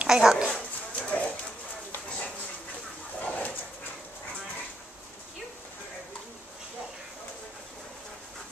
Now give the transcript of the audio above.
Hi, Huck. Thank you.